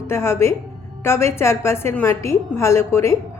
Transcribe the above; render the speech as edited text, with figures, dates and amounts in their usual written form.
হবে। টবের চারপাশের মাটি ভালো করে।